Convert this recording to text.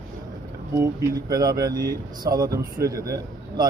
Bu birlik beraberliği sağladığımız sürece de.